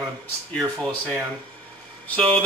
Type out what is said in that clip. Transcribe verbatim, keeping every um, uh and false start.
An earful of sand. So.